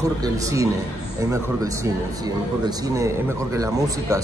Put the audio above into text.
Mejor que el cine, es mejor que el cine, sí, es mejor que el cine, es mejor que la música.